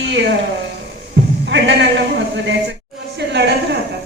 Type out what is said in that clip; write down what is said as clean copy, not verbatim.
भांडणांना महत्व द्यायचं. वर्ष लढत राहतात.